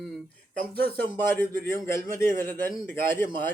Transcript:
കംസസംഭാരിതുര്യം ഗൽമതി Bharathan.